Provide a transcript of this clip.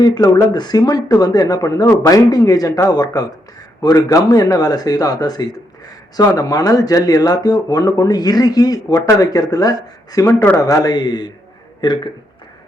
கான்கிரீட்டில் உள்ள அந்த சிமெண்ட் வந்து என்ன பண்ணுதுன்னா ஒரு பைண்டிங் ஏஜென்ட்டாக ஒர்க் ஆகுது. ஒரு கம் என்ன வேலை செய்யுதோ அதை செய்யுது. ஸோ அந்த மணல் ஜல்லி எல்லாத்தையும் ஒன்றுக்கு ஒன்று இறுகி ஒட்ட வைக்கிறதுல சிமெண்ட்டோட வேலை இருக்குது.